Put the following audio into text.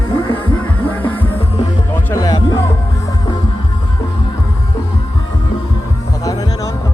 ระวังฉลบ ขอทางหน่อยนะน้อง.